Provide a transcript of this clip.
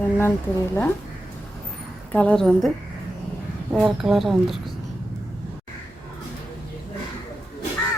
என்னன்னு தெரியல. கலர் வந்து வேறு கலராக வந்துருக்கு.